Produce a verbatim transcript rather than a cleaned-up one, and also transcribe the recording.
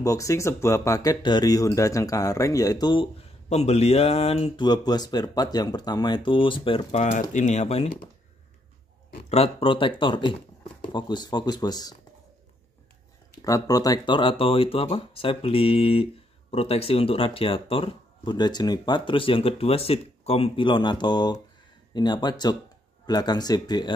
Unboxing sebuah paket dari Honda Cengkareng, yaitu pembelian dua buah spare part. Yang pertama itu spare part ini, apa ini? Rad protector. Eh, fokus, fokus bos. Rad protector atau itu apa? Saya beli proteksi untuk radiator Honda Genuine Part. Terus yang kedua seat kompilon atau ini apa, jok belakang C B R.